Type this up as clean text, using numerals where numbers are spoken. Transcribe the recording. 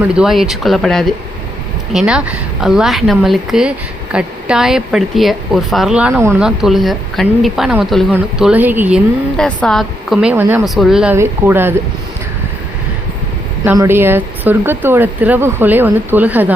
நம்மளுடைய துவா ஏற்றுக்கொள்ளப்படாது. ஏன்னா அல்லாஹ் நம்மளுக்கு கட்டாயப்படுத்திய ஒரு ஃபர்லான ஒன்று தான் தொழுகை. கண்டிப்பாக நம்ம தொழுகணும். தொழுகைக்கு எந்த சாக்குமே வந்து நம்ம சொல்லவே கூடாது. நம்மளுடைய சொர்க்கத்தோட திறவுகோலே வந்து தொழுகை தான்.